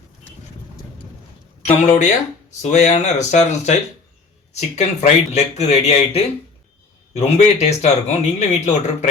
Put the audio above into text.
நம்மளுடைய சுவையான restaurant style chicken fried leg ready ஆகிட்டு ரொம்பவே டேஸ்ட்டாக இருக்கும். நீங்களும் வீட்டில் ஒரு ட்ரிப் ட்ரை.